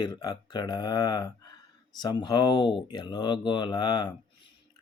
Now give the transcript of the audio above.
అక్కడ. సమ్హౌ ఎలాగోలా.